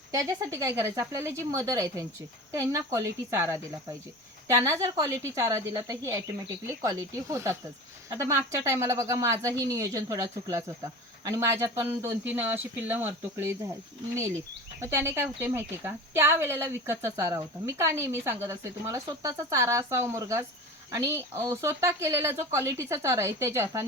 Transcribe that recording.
त्याच्यासाठी काय करायचं, आपल्याला जी मदर आहे त्यांची, त्यांना क्वालिटी चारा दिला पाहिजे. त्यांना जर क्वालिटी चारा दिला तर ही ॲटोमॅटिकली क्वालिटी होतातच. आता मागच्या टायमाला बघा, माझंही नियोजन थोडा चुकलाच होता आणि माझ्यात पण 2-3 अशी पिल्लं मरतुकली मेली. मग त्याने काय होते माहिती आहे का, त्या वेळेला विकतचा चारा होता. मी का नेहमी सांगत असते तुम्हाला, स्वतःचा चारा असावा मुरगास आणि स्वतः केलेला जो क्वालिटीचा चारा आहे त्याच्यात आणि.